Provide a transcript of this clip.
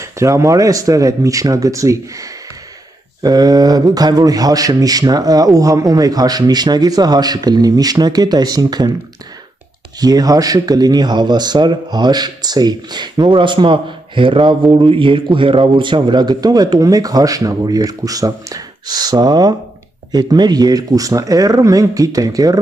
Դրա համար է այստեղ այդ միջնագծի, քանի որ H-ը U1 H-ը միջնագիծ է, H-ը կլինի միջնակետ, այսինքն EH-ը կլինի հավասար HC-ի։ Հիմա որ ասում է երկու հեռավորության վրա գտնվող, այդ O1 H-ն է, որ երկուս է։ Սա այդ մեր երկուսն է։ R-ը մենք գիտենք, R-ը։